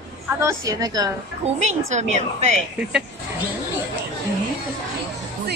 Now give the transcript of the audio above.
他都写那个苦命者免费。人脸鱼。